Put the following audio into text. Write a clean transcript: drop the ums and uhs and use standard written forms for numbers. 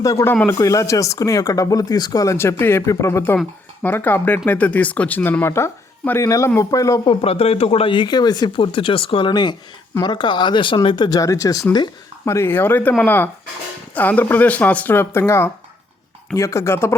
అంతా కూడా మనకు ఇలా చేసుకుని యొక్క డబ్బులు తీసుకోవాలని చెప్పి ఏపీ ప్రభుత్వం మరొక అప్డేట్ని అయితే తీసుకొచ్చిందనమాట. మరి ఈ నెల 30 లోపు ప్రతి రైతు కూడా ఈకేవైసీ పూర్తి చేసుకోవాలని మరొక ఆదేశాన్ని అయితే జారీ చేసింది. మరి ఎవరైతే మన ఆంధ్రప్రదేశ్ రాష్ట్ర వ్యాప్తంగా ఈ యొక్క గత